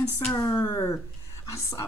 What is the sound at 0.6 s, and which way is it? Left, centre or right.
Speech, left.